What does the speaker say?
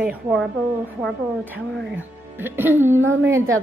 A horrible, horrible tower moment of